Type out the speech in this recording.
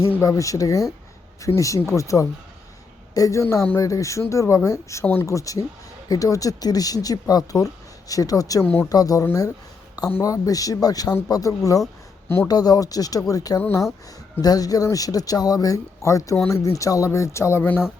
ভাবে সেটাকে ফিনিশিং করতে হবে। এই জন্য আমরা এটাকে সুন্দরভাবে সমান করছি। এটা হচ্ছে 30 ইঞ্চি পাথর, সেটা হচ্ছে মোটা ধরনের। আমরা বেশিরভাগ শান পাথরগুলো মোটা দেওয়ার চেষ্টা করি, কেননা দেশ গ্রামে সেটা চালাবে, হয়তো অনেক দিন চালাবে, চালাবে না।